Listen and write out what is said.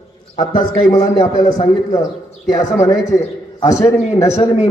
आत्ताच काही मुलांनी आपल्याला सांगितलं, ते असं म्हणायचे, असेल मी नसेल मी.